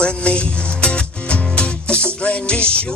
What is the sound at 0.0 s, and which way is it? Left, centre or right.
Music, left.